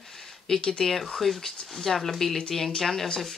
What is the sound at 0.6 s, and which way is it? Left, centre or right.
Speech, left.